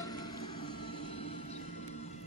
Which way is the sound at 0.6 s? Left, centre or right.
Centre.